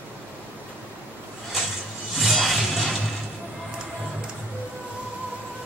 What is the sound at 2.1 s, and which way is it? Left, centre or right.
Music, centre.